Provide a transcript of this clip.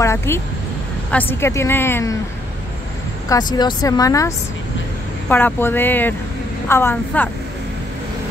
Aquí, así que tienen casi 2 semanas para poder avanzar.